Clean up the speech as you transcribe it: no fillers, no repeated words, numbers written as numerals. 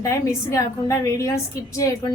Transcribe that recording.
Miss కాకుండా video skip చేయకుండా.